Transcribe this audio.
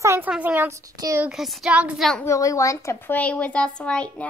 Find something else to do because dogs don't really want to play with us right now.